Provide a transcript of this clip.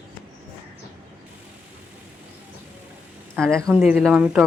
আর এখন দিয়ে দিলাম আমি টক।